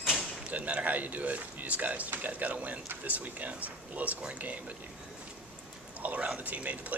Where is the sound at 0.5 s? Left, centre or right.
Right.